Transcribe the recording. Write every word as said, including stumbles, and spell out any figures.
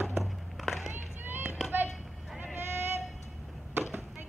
Three, two, eight. Go, babe. Babe.